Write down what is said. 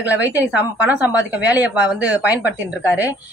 வைத்து பணம் சம்பாதிக்கும் வேலையை வந்து பயன்படுத்திட்டு இருக்காரு.